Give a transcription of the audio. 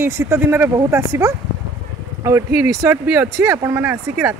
ଶୀତ ଦିନରେ ବହୁତ ଆସିବ। ଆଉ ଏଠି ରିସର୍ଟ ବି ଅଛି, ଆପଣମାନେ ଆସିକି।